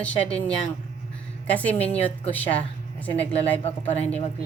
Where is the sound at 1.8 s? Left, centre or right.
Left.